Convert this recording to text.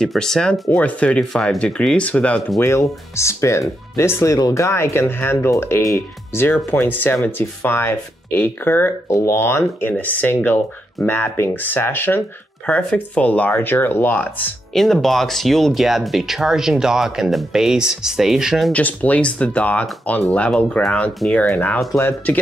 60% or 35 degrees without wheel spin. This little guy can handle a 0.75 acre lawn in a single mapping session, perfect for larger lots. In the box, you'll get the charging dock and the base station. Just place the dock on level ground near an outlet. To get